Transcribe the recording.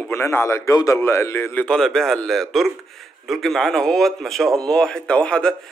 وبناء على الجودة اللي طالع بيها الدرج. درج معانا اهوت ما شاء الله حتة واحدة.